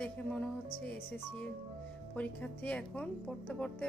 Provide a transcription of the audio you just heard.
দেখে মনে হচ্ছে এসএসসি পরীক্ষার্থী এখন পড়তে পড়তে।